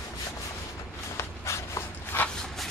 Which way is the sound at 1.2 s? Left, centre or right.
Left.